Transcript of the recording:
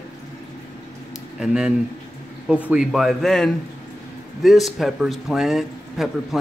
And then hopefully by then, this pepper plant